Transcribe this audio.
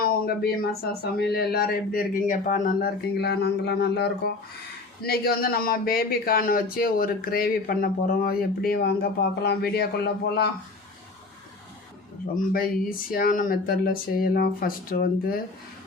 உங்கள் பீமாசா சமையல். எல்லோரும் எப்படி இருக்கீங்கப்பா? நல்லா இருக்கீங்களா? நாங்களாம் நல்லா இருக்கோம். இன்றைக்கி வந்து நம்ம பேபி கார்ன் வச்சு ஒரு கிரேவி பண்ண போகிறோம். எப்படி வாங்க பார்க்கலாம், வீடியோக்குள்ளே போகலாம். ரொம்ப ஈஸியான மெத்தடில் செய்யலாம். ஃபஸ்ட்டு வந்து